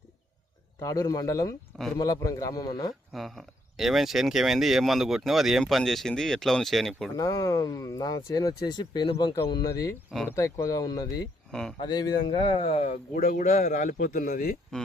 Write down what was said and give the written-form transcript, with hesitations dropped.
తాడూరు మండలం, తిరుమలాపురం గ్రామం అన్న. ఏమైంది చేనుకి? ఏమైంది? ఏం మందు కొట్టినావు? అది ఏం పని చేసింది? ఎట్లా ఉంది చేను ఇప్పుడు? అన్న, నా చేను వచ్చేసి పేనుబంక ఉన్నది, ముడత ఎక్కువగా ఉన్నది. అదే విధంగా గూడ కూడా రాలిపోతున్నది.